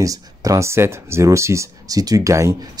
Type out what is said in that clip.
37 06. Si tu gagnes,